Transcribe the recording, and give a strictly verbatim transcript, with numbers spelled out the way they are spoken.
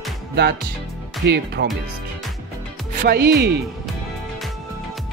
that he promised. Fai.